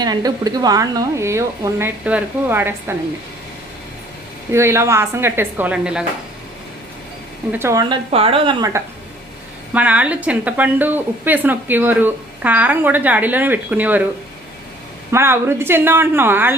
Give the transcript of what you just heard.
నేనంటే ఇప్పటికి వాడను, ఏయో ఉన్నట్టు వరకు వాడేస్తానండి. ఇదిగో ఇలా వాసన కట్టేసుకోవాలండి ఇలాగా. ఇంకా చూడండి అది పాడవదనమాట. మన వాళ్ళు చింతపండు ఉప్పు వేసి నొక్కేవారు, కారం కూడా జాడీలోనే పెట్టుకునేవారు. మనం అభివృద్ధి చెందాం అంటున్నాం, వాళ్ళు.